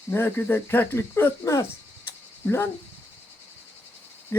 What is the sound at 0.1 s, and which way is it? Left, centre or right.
Speech, left.